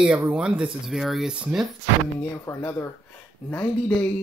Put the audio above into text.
Hey everyone, this is Varius Smith tuning in for another 90-day